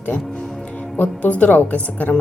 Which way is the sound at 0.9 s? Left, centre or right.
Left.